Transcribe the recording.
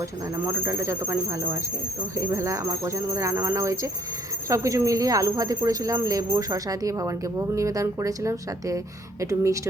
পছন্দ হয় না, মটর ডালটা যতখানি ভালোবাসে। তো এই বেলা আমার পছন্দ মতো রান্নাবান্না হয়েছে। সব কিছু মিলিয়ে আলু ভাতে করেছিলাম, লেবু শসা দিয়ে ভগবানকে ভোগ নিবেদন করেছিলাম, সাথে একটু মিষ্টি।